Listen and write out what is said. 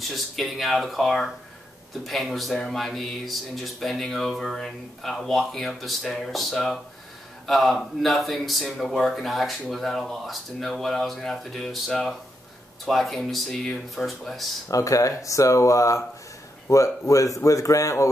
Just getting out of the car, the pain was there in my knees, and just bending over and walking up the stairs. So nothing seemed to work, and I actually was at a loss, didn't know what I was going to have to do. So that's why I came to see you in the first place. Okay, so what with Grant, what